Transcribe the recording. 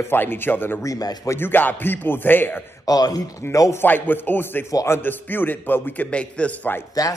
Fighting each other in a rematch, but you got people there. No fight with Usyk for undisputed, but we can make this fight.